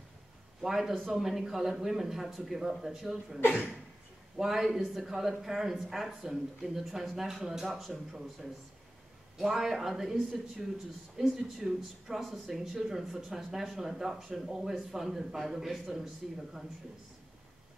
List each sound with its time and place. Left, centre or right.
0.6 s speech: centre
3.4 s speech: right
4.4 s speech: centre
9.4 s speech: centre